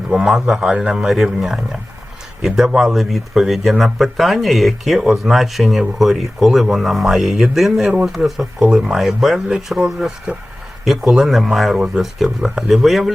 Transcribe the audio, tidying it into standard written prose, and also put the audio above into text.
Двома загальними рівняннями. І давали відповіді на питання, які означені вгорі, коли вона має єдиний розв'язок, коли має безліч розв'язків і коли не має розв'язків взагалі.